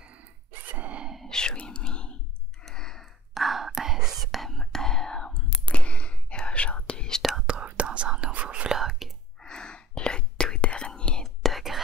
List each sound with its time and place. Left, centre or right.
0.5 s grunt: right
1.2 s whispering: centre
2.6 s sigh: centre
3.3 s whispering: centre
7.4 s whispering: centre
8.7 s whispering: centre
9.4 s whispering: centre
11.2 s whispering: centre